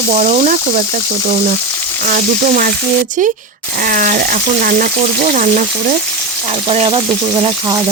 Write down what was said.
বড়ও না, খুব একটা ছোটও না। দুটো মাছ নিয়েছি। আর এখন রান্না করব, রান্না করে তারপরে আবার দুপুরবেলা খাওয়া দাওয়া।